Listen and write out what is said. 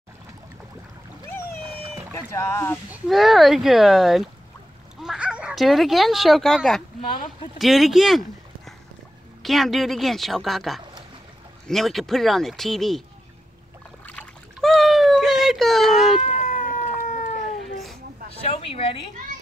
Whee! Good job. Very good. Do it again, show Gaga. Mama put the Do it again. Cam, do it again, show Gaga. And then we can put it on the TV. Oh, very good. Show me, ready?